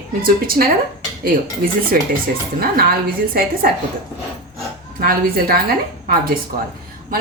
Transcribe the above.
మీకు చూపించిన కదా, ఇగో విజిల్స్ పెట్టేసేస్తున్నా. 4 విజిల్స్ అయితే సరిపోతుంది. 4 విజిల్ రాగానే ఆఫ్ చేసుకోవాలి.